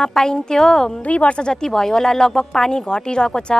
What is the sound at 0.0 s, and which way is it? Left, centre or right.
Speech, centre.